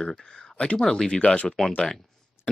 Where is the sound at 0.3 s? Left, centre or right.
Centre.